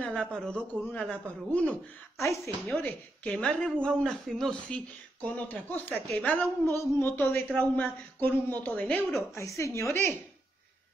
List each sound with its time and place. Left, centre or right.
0.0 s a man's voice: centre
2.1 s a woman's voice: left
2.6 s a woman's voice: left
6.6 s a woman's voice: left; by 9.0 s centre
9.3 s a woman's voice: left